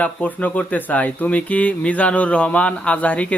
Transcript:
প্রশ্ন করতে চাই, তুমি কি মিজানুর রহমান আজহারীকে